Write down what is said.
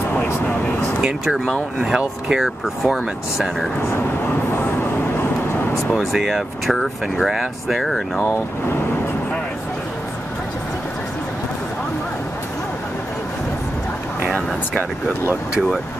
Place nowadays. Intermountain Healthcare Performance Center. I suppose they have turf and grass there and all. All right. And that's got a good look to it.